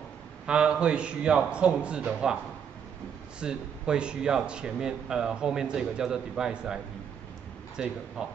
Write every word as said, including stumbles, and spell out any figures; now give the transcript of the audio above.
它会需要控制的话，是会需要前面呃后面这个叫做 device I D，这个好。